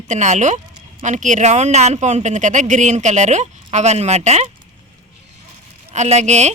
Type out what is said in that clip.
విత్తనాలు మనకి రౌండ్ ఆనప ఉంటుంది కదా, గ్రీన్ కలరు అవన్నమాట. అలాగే.